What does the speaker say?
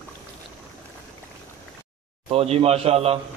तो जी माशाअल्लाह।